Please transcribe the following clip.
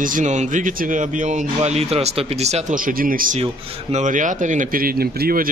Бензиновом двигателе объемом 2 литра, 150 лошадиных сил. На вариаторе, на переднем приводе.